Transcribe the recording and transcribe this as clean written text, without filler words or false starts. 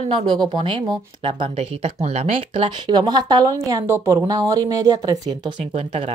Luego ponemos las bandejitas con la mezcla y vamos a estar horneando por una hora y media, 350 grados.